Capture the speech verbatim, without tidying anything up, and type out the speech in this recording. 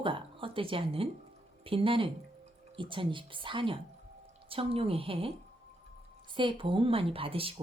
헛되지 않는 빛나는 이천이십사 년 청룡의 해 새해 복 많이 받으시고.